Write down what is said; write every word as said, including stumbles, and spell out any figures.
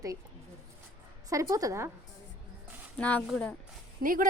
సరిపోతుందా? నాకు కూడా. నీకు కూడా.